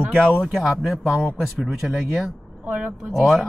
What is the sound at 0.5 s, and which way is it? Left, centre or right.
Speech, centre.